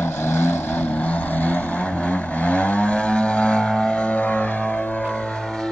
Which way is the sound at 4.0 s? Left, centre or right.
Left.